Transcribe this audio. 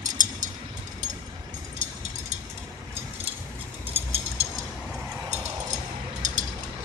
(no speech)